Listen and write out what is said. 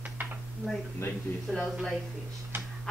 Lake. Lake fish. So those lake fish.